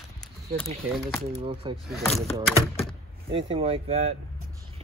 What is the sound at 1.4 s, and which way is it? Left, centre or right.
Speech, centre.